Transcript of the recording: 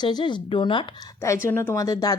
যে ডোনাট, তাই জন্য তোমাদের দাদা।